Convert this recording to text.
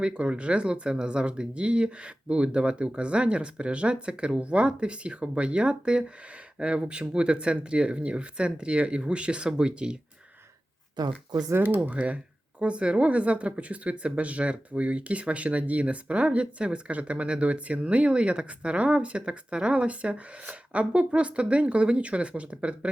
Король жезлов — це в нас завжди дії, будуть давати указання, розпоряджатися, керувати, всіх обаяти. В общем, будете в центрі і в гущі событий. Так, козероги. Козероги завтра почувствують себе жертвою. Якісь ваші надії не справдяться, ви скажете: "Мене недооцінили, я так старався, так старалася". Або просто день, коли ви нічого не зможете предприйняти.